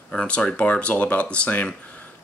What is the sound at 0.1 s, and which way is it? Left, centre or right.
Speech, centre.